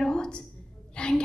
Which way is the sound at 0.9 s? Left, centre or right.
Centre.